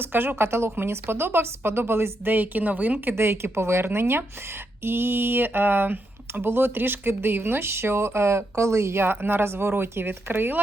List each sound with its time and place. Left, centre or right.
0.0 s speech: right
2.3 s a woman's voice: right
3.2 s speech: right
9.0 s speech: right